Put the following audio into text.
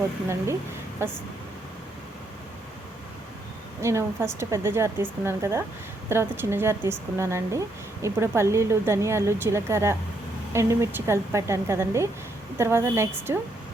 అవుతుందండి. నేను ఫస్ట్ పెద్ద జార్ తీసుకున్నాను కదా, తర్వాత చిన్న జార్ తీసుకున్నానండి. ఇప్పుడు పల్లీలు, ధనియాలు, జీలకర్ర, ఎండుమిర్చి కలిపి పెట్టాను కదండి. తర్వాత నెక్స్ట్.